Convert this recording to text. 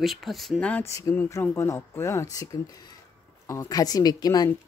싶었으나 지금은 그런 건 없고요. 지금 가지 몇 개만.